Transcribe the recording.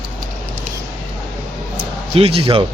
তুমি কি খাও?